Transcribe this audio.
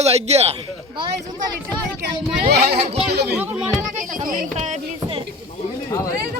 যাই গিয়া। ভাই, জুতা। আমি পায়ের নিচে।